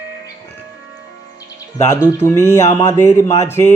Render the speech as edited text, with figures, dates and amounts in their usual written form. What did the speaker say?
দাদু তুমি আমাদের মাঝে।